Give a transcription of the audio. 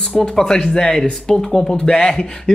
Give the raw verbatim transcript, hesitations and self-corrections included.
Desconto passagens aéreas ponto com ponto br. E